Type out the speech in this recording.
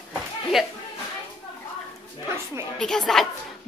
Yeah. Push me. Because that's